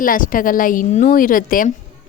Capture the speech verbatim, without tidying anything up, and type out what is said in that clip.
ಅಷ್ಟಾಗಲ್ಲ, ಇನ್ನೂ ಇರುತ್ತೆ.